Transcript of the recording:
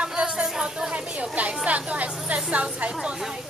他们的生活都还没有改善，都还是在烧柴做柴。